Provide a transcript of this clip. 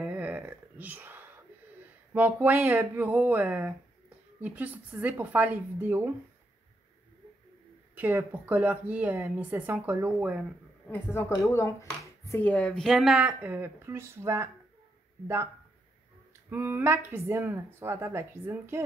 Mon coin bureau il est plus utilisé pour faire les vidéos que pour colorier mes sessions colo. Donc, c'est vraiment plus souvent dans ma cuisine, sur la table de la cuisine, que